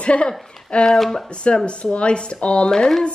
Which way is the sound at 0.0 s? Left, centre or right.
Left.